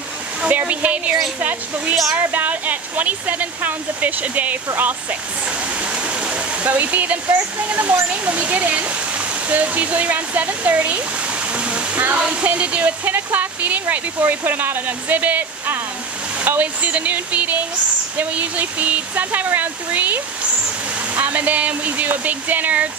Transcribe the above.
Their behavior and such, but we are about at 27 pounds of fish a day for all six. But we feed them first thing in the morning when we get in, so it's usually around 7:30. We tend to do a 10 o'clock feeding right before we put them out on exhibit. Always do the noon feeding. Then we usually feed sometime around 3. And then we do a big dinner.